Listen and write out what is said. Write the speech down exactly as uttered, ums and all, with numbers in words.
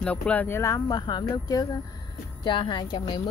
Lục lên dữ lắm, bữa hổm lúc trước á, cho hai chồng này.